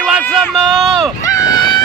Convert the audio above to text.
Want some more?